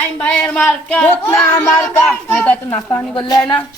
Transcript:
ভাইয়ের মার্কা। বদনা মার্কা। নেতা একটু নাস্তা পানি করলে হয় না?